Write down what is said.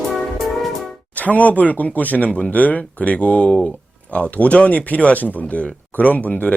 창업을 꿈꾸시는 분들, 그리고 도전이 필요하신 분들, 그런 분들의